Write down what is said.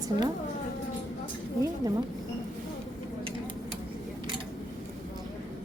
Ціна? Ні, нема.